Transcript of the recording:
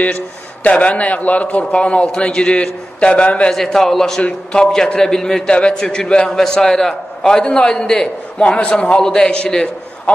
Dəvənin ayaqları torpağın altına girir, dəvənin vəziyyəti ağırlaşır, tab gətirə bilmir, dəvə çökür və s. Aydın aydın deyil. Muhammed sallam halı dəyişilir.